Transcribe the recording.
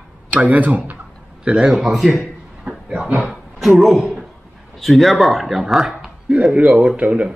拌圆葱，再来个螃蟹，两个，猪肉，水煎包两盘。越热我整整。